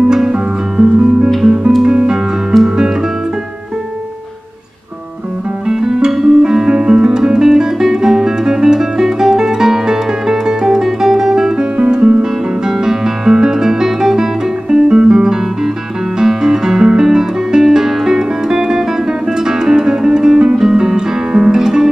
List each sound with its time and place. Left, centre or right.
0.7 s music: centre
2.5 s music: centre
5.7 s music: centre
11.7 s guitar: centre
16.2 s music: centre